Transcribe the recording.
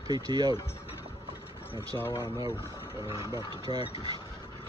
PTO. That's all I know about the tractors.